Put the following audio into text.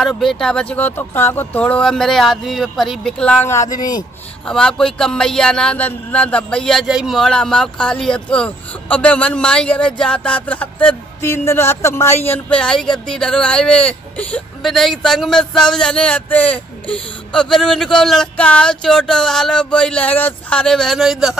बेटा बच गो तो कहाँ को थोड़ो है, मेरे आदमी में परी विकलांग आदमी, हमारा कोई कमैया ना ना दबैया जाई मोड़ा हमारा खाली है तो। अबे मन माई घरे जाता रात 3 दिन रात माई अन पे आई गद्दी डरवाए में बिना संग में सब जने आते। और फिर उनको लड़का छोटो वालो बोई लगेगा सारे बहनों ही।